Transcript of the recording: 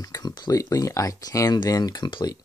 Completely, I can then complete.